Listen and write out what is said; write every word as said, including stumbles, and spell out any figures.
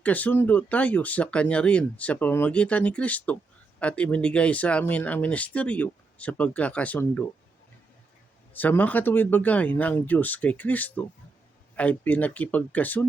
Kasundo tayo sa Kanya rin sa pamamagitan ni Kristo at ibinigay sa amin ang ministeryo sa pagkakasundo. Sa makatuwid bagay na ang Diyos kay Kristo ay pinakipagkasundo.